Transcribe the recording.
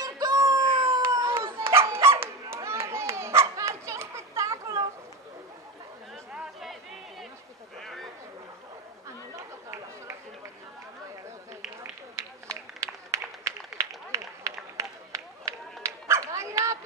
Virtus! Calcio spettacolo! Vai, Rapi!